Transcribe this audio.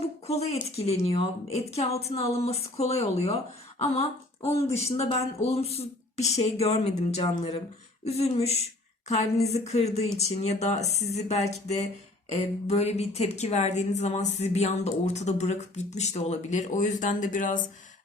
Kolay etkileniyor. Etki altına alınması kolay oluyor. Ama onun dışında ben olumsuz bir şey görmedim canlarım. Üzülmüş, kalbinizi kırdığı için ya da sizi belki de böyle bir tepki verdiğiniz zaman sizi bir anda ortada bırakıp gitmiş de olabilir. O yüzden de biraz